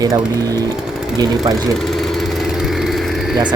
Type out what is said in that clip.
लावली गेली पाहिजेत. यासाठी.